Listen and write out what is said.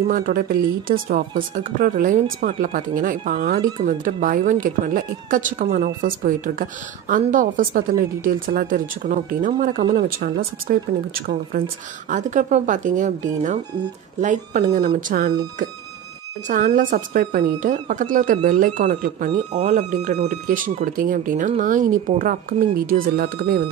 மார்ட்டோட இப்போ latest offers, அதுக்கப்புறம் Reliance மார்ட்டில் பார்த்தீங்கன்னா இப்போ ஆடிக்கு வந்துட்டு by one get ஒன்ல எக்கச்சக்கமான ஆஃபர்ஸ் போயிட்டுருக்கு. அந்த ஆஃபர்ஸ் பற்றின டீட்டெயில்ஸ் எல்லாம் தெரிஞ்சுக்கணும் அப்படின்னா மறக்காமல் நம்ம சேனலை சப்ஸ்கிரைப் பண்ணி வச்சுக்கோங்க ஃப்ரெண்ட்ஸ். அதுக்கப்புறம் பார்த்தீங்க அப்படின்னா லைக் பண்ணுங்கள் நம்ம சேனலுக்கு. சேனலை சப்ஸ்கிரைப் பண்ணிவிட்டு பக்கத்தில் இருக்க பெல் ஐக்கானை கிளிக் பண்ணி ஆல் அப்படிங்கிற நோட்டிஃபிகேஷன் கொடுத்தீங்க அப்படின்னா நான் இனி போடுற அப்கமிங் வீடியோஸ் எல்லாத்துக்குமே வந்து.